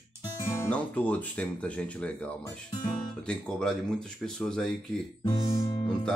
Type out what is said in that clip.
Não todos, tem muita gente legal, mas eu tenho que cobrar de muitas pessoas aí que não tá.